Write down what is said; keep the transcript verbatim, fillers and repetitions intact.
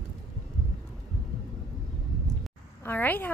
All right.